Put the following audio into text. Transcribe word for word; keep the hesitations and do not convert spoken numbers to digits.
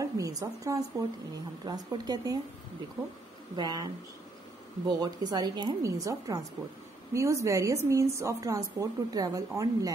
Means of transport. इन्हें हम transport कहते हैं। देखो, वैन, बोट के सारे क्या हैं? Means of transport. We use various means of transport to travel on land.